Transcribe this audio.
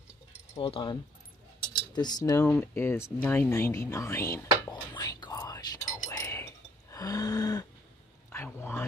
Hold on. This gnome is $9.99. Oh my gosh, no way. I want